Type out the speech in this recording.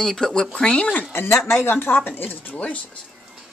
Then you put whipped cream and nutmeg on top, and it is delicious.